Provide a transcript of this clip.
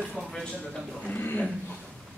Convention that I'm talking about.